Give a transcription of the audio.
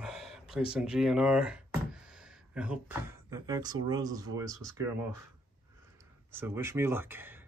Play some GNR. I hope that Axl Rose's voice will scare him off. So wish me luck.